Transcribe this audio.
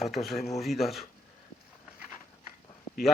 To żeby było widać.